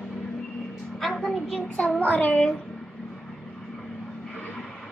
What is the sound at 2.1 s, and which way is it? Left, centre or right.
Speech, left.